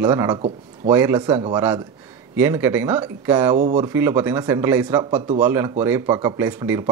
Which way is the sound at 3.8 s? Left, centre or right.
Centre.